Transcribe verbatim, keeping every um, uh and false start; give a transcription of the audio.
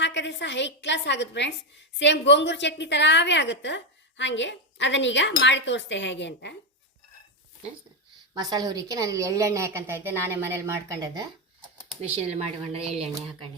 ಹಾಕಿದ್ರೆ ಸಹ high class ಆಗುತ್ತೆ ಫ್ರೆಂಡ್ಸ್. ಸೇಮ್ ಗೋಂಗೂರು ಚಟ್ನಿ ಥರವೇ ಆಗುತ್ತೆ. ಹಾಗೆ ಅದನ್ನೀಗ ಮಾಡಿ ತೋರಿಸ್ತೆ ಹೇಗೆ ಅಂತ. ಮಸಾಲೆ ಹುರಿಕೆ ನಾನು ಇಲ್ಲಿ ಎಳ್ಳೆಣ್ಣೆ ಹಾಕಂತ ಇದ್ದೆ. ನಾನೇ ಮನೇಲಿ ಮಾಡ್ಕೊಂಡದ್ದು, ಮಿಷಿನಲ್ಲಿ ಮಾಡಿಕೊಂಡ ಎಳ್ಳೆಣ್ಣೆ ಹಾಕೊಂಡಿದ್ದೆ.